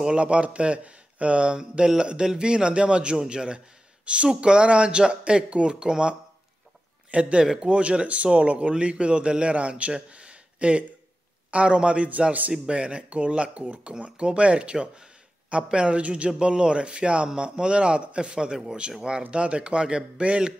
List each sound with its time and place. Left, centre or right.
0.1 s speech: right
1.5 s a man's voice: right
7.1 s a man's voice: right
18.4 s speech: right
19.3 s a man's voice: right